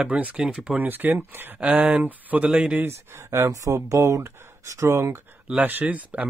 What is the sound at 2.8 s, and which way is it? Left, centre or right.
Speech, right.